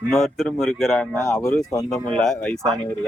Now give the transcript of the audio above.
இன்னொருத்தரும் இருக்கிறாங்க, அவரும் சொந்தம் இல்ல, வயசானவர்.